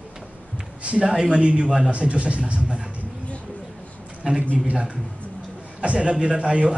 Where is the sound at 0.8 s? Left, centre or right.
Right.